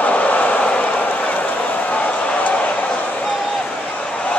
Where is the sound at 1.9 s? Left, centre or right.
Left.